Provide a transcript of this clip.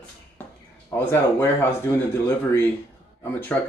I was at a warehouse doing a delivery. I'm a trucker.